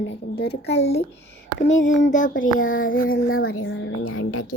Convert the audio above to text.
ഉണ്ടാക്കിയത്. ഇതൊരു കല്ല്. പിന്നെ ഇതെന്താ പറയുക, അതിനെന്താ പറയുക, ഞാൻ ഉണ്ടാക്കിയ.